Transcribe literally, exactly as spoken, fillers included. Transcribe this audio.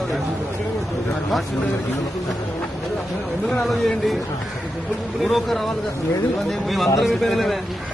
ఎందుకు అలా చేయండి, ఊరొకరు రావాలి కదా. మేమందరం అయిపోయినమే.